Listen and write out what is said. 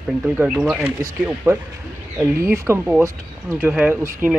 Sprinkle कर दूंगा। And इसके ऊपर लीफ कंपोस्ट जो है उसकी मैं।